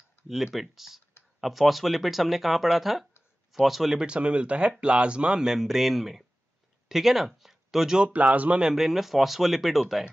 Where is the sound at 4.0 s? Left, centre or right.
Right; by 8.0 s centre.